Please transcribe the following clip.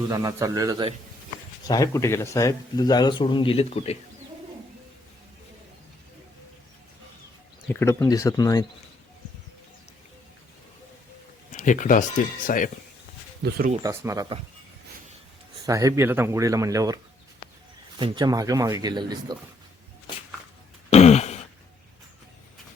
दूध आणा चाललेलंच आहे. साहेब कुठे गेले? साहेब जागा सोडून गेलेत कुठे? इकडं पण दिसत नाहीत. इकडं असतील साहेब, दुसरं कुठं असणार आता? साहेब गेला आंघोळीला म्हणल्यावर त्यांच्या मागं मागे गेलेलं दिसतं.